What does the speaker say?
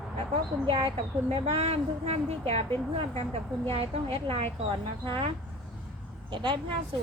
แล้วก็คุณยายกับคุณแม่บ้านทุกท่านที่จะเป็นเพื่อนกันกับคุณยายต้อง add ไลน์ก่อนนะคะ จะได้ผ้าส